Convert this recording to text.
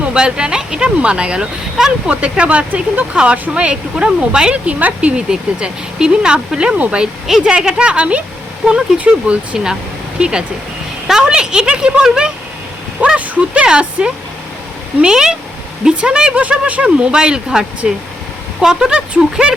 মোবাইলটা নেয়, এটা মানা গেল, কারণ প্রত্যেকটা বাচ্চাই কিন্তু খাওয়ার সময় একটু করে মোবাইল কিংবা টিভি দেখতে চায়, টিভি না পেলে মোবাইল। এই জায়গাটা আমি কোনো কিছুই বলছি না, ঠিক আছে। তাহলে এটা কি বলবে, ওরা শুতে আসছে, মেয়ে বিছানায় বসে বসে মোবাইল ঘাঁটছে, কতটা চোখের।